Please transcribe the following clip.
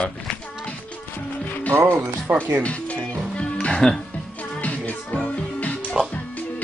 Oh, there's fucking. Hang on. It's love.